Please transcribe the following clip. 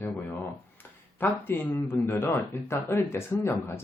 되고요. 닭띠인 분들은 일단 어릴 때 성장 과정.